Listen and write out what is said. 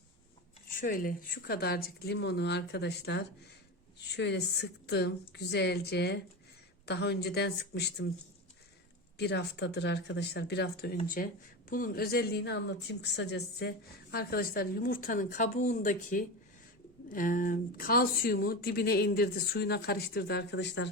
Şöyle şu kadarcık limonu arkadaşlar şöyle sıktım güzelce. Daha önceden sıkmıştım. Bir haftadır arkadaşlar, bir hafta önce. Bunun özelliğini anlatayım kısaca size. Arkadaşlar yumurtanın kabuğundaki kalsiyumu dibine indirdi, suyuna karıştırdı arkadaşlar.